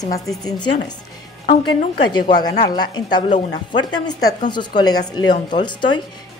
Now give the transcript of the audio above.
Distinciones. Aunque nunca llegó a ganarla, entabló una fuerte amistad con sus colegas León Tolstoy.